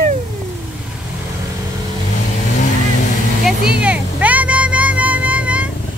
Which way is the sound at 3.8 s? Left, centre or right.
Centre.